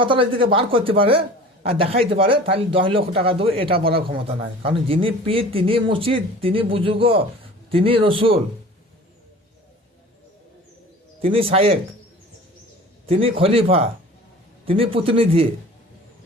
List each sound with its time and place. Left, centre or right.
0.0 s speech: right
11.2 s speech: right
13.1 s speech: right